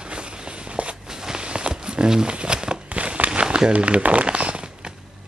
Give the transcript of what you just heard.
And here is the box.